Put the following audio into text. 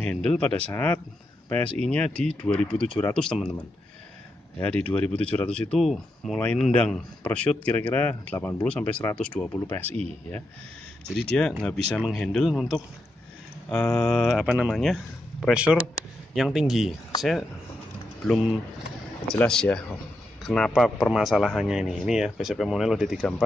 Handle pada saat PSI-nya di 2700 teman-teman. Ya, di 2700 itu mulai nendang per shoot kira-kira 80 sampai 120 PSI ya. Jadi dia nggak bisa menghandle untuk pressure yang tinggi. Saya belum jelas ya kenapa permasalahannya ini. Ini ya PCP Monel OD34.